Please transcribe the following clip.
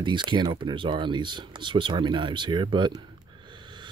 These can openers are on these Swiss Army knives here, but.